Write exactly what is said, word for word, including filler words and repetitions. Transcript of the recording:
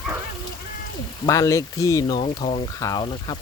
บ้านเลขที่หนองทองขาวนะครับ